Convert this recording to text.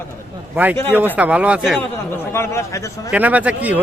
ভাই, কি অবস্থা, ভালো আছেন? কেনা বেচা কি?